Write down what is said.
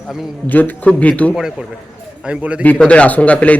যদি খুব ভীতু, পরে করবে, আমি বলে দিচ্ছি। বিপদের আশঙ্কা পেলেই।